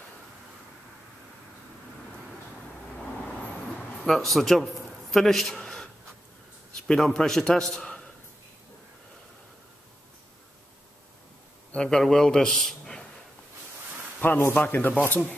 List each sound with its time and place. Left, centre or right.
3.3 s vehicle: centre
4.1 s a man's voice: centre
6.9 s a man's voice: centre
11.7 s a man's voice: centre
14.2 s a man's voice: left